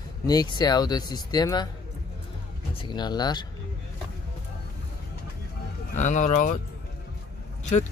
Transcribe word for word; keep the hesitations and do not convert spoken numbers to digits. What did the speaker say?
Nexia audio sistema, signallar. Aniqrog'i.